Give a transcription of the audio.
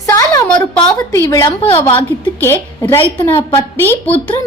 ಸಾಲ ಮರುಪಾವತಿ ವಿಳಂಬವಾಗಿದ್ದಕ್ಕೆ ರೈತನ ಪತ್ನಿ ಪುತ್ರನ.